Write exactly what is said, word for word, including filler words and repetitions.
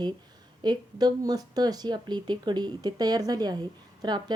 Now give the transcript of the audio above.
एकदम मस्त अशी आपली इथे कढी इथे तयार झाली आहे. तर आपल्या.